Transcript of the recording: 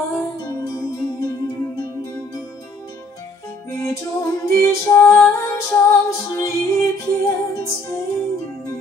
雨，雨中的山上是一片翠绿。